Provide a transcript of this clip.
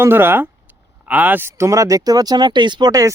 বন্ধুরা, আজ তোমরা দেখতে পাচ্ছ আমি একটা স্পটে।